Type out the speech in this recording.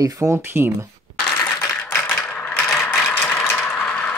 A full team.